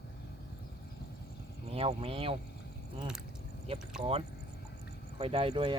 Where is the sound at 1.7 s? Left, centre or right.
Right.